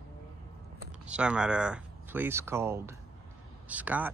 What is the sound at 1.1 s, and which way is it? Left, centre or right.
Speech, centre.